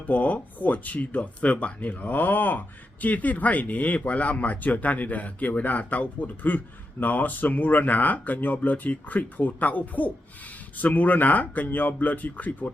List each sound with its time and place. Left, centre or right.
0.1 s speech: left